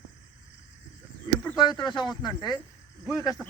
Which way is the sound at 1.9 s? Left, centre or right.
Centre.